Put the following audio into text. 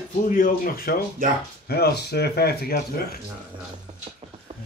Voel je je ook nog zo? Ja. Hè, als 50 jaar terug? Ja.